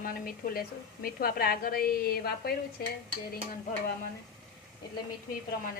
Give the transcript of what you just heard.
મીઠું લેશું. મીઠું આપણે આગળ એ વાપર્યું છે જે રીંગણ ભરવામાં, એટલે મીઠું એ પ્રમાણે.